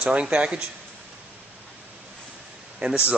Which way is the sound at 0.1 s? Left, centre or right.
Right.